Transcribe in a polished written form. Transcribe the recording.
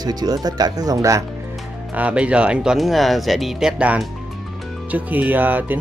Sửa chữa tất cả các dòng đàn. Bây giờ anh Tuấn sẽ đi test đàn trước khi tiến.